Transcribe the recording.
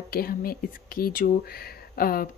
कि हमें इसकी जो